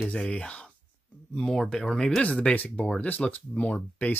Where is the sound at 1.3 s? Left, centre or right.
Centre.